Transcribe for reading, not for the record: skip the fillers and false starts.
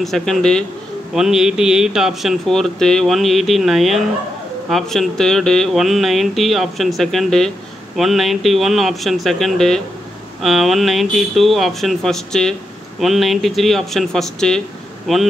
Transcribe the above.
Second, 188 option fourth, 189 option third, 190 option second, 191 option second, 192 option first, 193 option first, one.